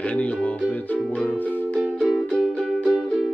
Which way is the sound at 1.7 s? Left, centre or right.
Centre.